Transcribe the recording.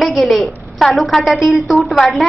गेले. चालू खात्यातील तूट वाढल्या.